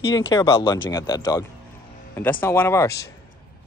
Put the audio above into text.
He didn't care about lunging at that dog. And that's not one of ours.